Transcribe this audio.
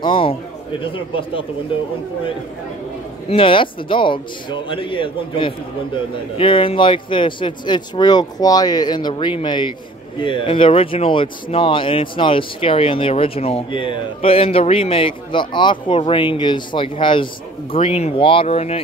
Oh. It doesn't it bust out the window at one point? No, that's the dogs. I know, yeah, one jumps through the window and then... You're in like this. It's real quiet in the remake. Yeah. In the original, it's not, and it's not as scary in the original. Yeah. But in the remake, the aqua ring is like has green water in it.